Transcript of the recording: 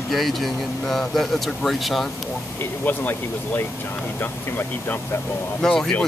Engaging, and that's a great sign for him. It wasn't like he was late, John. It seemed like he dumped that ball off. No, he